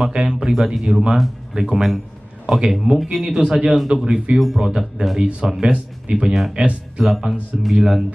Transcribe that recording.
Pemakaian pribadi di rumah, recommend. Oke, mungkin itu saja untuk review produk dari Soundbest tipenya S898.